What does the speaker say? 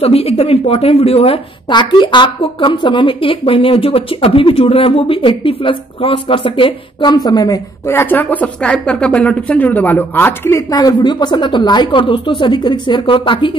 सभी एकदम important video है, ताकि आपको कम समय में एक महीने में जो बच्चे अभी भी जुड़ रहे हैं वो भी 80+ क्रॉस कर सके कम समय में। तो यार चैनल को सब्सक्राइब करके बेल नोटिफिकेशन जरूर दबा लो। आज के लिए इतना। अगर वीडियो पसंद है तो लाइक और दोस्तों से अधिक अधिक शेयर करो ताकि।